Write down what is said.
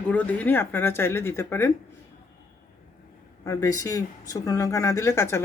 গুঁড়ো দিইনি, আপনারা চাইলে দিতে পারেন। আর বেশি শুকনো লঙ্কা না দিলে কাঁচা।